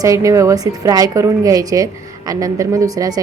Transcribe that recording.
साईडने व्यवस्थित फ्राय करून घ्यायचे आहेत आणि नंतर मग दुसऱ्या साईड.